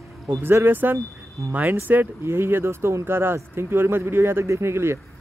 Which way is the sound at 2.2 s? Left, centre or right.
Right.